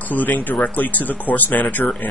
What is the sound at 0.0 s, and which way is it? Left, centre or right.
Speech, left.